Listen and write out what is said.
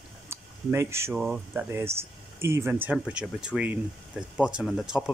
Make sure that there's even temperature between the bottom and the top of